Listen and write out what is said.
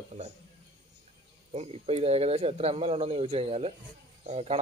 ഉണ്ടായിരുന്നു. അപ്പം ഇപ്പോൾ ഇത് ഏകദേശം എത്ര ml ഉണ്ടെന്ന് ചോദിച്ചു കഴിഞ്ഞാൽ കാണാം.